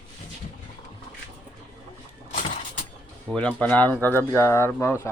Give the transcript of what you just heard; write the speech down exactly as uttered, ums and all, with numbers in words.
Ulam pa namin kagabi, ka-Arbos.